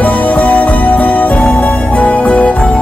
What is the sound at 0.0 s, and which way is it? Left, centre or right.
Music, left.